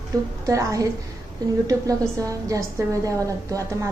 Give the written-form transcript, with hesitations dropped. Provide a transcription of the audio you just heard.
YouTube तर आहेच, पण यूट्यूबला कसं जास्त वेळ द्यावा लागतो. आता.